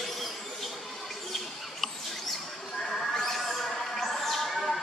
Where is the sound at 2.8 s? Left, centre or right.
Centre.